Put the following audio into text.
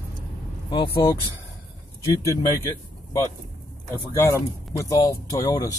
Well, folks, Jeep didn't make it, but I forgot I'm with all Toyotas.